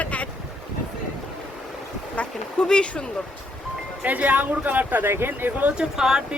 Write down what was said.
দেখেন, খুবই সুন্দর। এই যে আঙ্গুর কালারটা দেখেন, এগুলো হচ্ছে ফার।